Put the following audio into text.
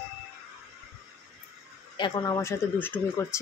এখন আমার সাথে দুষ্টুমি করছে।